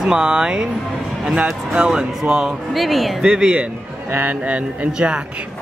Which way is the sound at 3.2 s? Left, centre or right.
Centre.